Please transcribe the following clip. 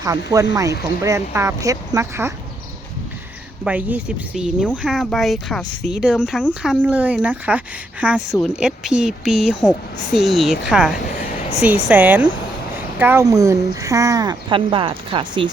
ฐานพวนใหม่ของแบรนด์ตาเพชรนะคะ ใบ 24 นิ้ว 5 ใบค่ะ สีเดิมทั้งคันเลยนะคะ 50 SP ปี 64 ค่ะ 495,000 บาทค่ะ